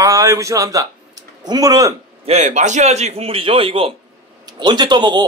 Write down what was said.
아이고, 시원합니다. 국물은, 예, 마셔야지 국물이죠. 이거 언제 떠먹어?